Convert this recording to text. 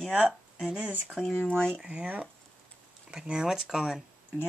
Yep, it is clean and white. Yep. But now it's gone.